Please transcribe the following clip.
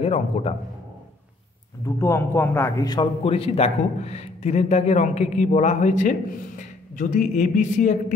অঙ্কটা। দুটো অঙ্ক আমরা আগেই সলভ করেছি। দেখো, তিনের দাগের অঙ্কে কি বলা হয়েছে, যদি এবিসি একটি